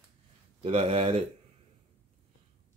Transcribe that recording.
that I added.